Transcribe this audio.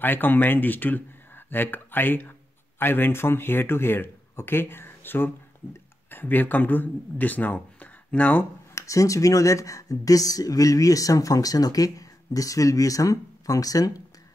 I combine these two, like I went from here to here. Okay, so we have come to this now. Now since we know that this will be some function, okay, this will be some function.